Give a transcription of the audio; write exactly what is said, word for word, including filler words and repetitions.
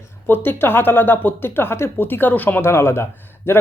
প্রত্যেকটা হাত আলাদা, প্রত্যেকটা হাতের প্রতিকার ও সমাধান আলাদা। যারা